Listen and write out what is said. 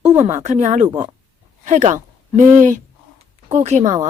ဥပမာခမားလို့ပေါ့။ဟဲ့ကောင်မင်းကိုခင်မောင်။